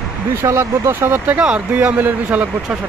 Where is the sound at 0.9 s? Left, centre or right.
Right.